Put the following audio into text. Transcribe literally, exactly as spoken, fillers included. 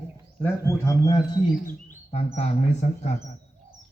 และผู้ทำหน้าที่ต่างๆในสังกัด